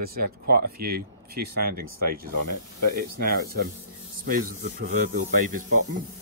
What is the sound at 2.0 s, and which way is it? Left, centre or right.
Snake, right.